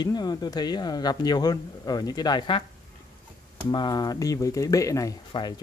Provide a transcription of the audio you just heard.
Tôi thấy gặp nhiều hơn ở những cái đài khác mà đi với cái bệ này phải.